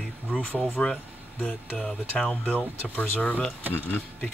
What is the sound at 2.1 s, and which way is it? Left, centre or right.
Speech, centre.